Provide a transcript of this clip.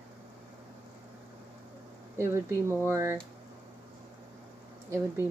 It would be more